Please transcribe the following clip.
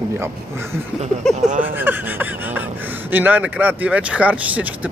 Няма. И най-накрая ти вече харчиш всичките.